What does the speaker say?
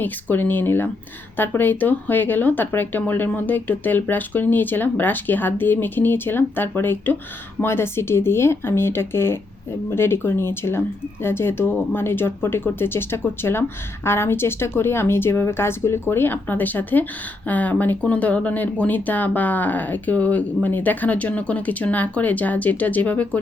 Mix করে নিয়ে নিলাম। তারপরে এই তো হয়ে গেল। তারপরে একটা মোল্ডের মধ্যে একটু তেল ব্রাশ করে নিয়েছিলাম, ব্রাশ কি হাত দিয়ে মেখে নিয়েছিলাম। তারপরে একটু ময়দা ছিটিয়ে দিয়ে আমি এটাকে রেডি করে নিয়েছিলাম, যেহেতু মানে জটপটে করতে চেষ্টা করছিলাম। আর আমি চেষ্টা করি আমি যেভাবে কাজগুলি করি আপনাদের সাথে মানে কোনো ধরনের বনিতা বা কেউ মানে দেখানোর জন্য কোনো কিছু না করে, যা যেটা যেভাবে করি।